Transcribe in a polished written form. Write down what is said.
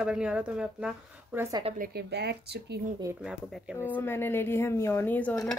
खबर नहीं आ रहा, तो मैं अपना पूरा सेटअप लेके बैठ चुकी हूँ। वेट, मैं आपको बैठ के तो मैंने ले ली है मेयोनीज और ना।